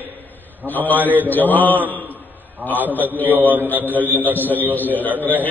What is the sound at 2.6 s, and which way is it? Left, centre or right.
A man's voice, right.